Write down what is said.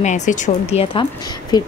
मैं ऐसे छोड़ दिया था। फिर।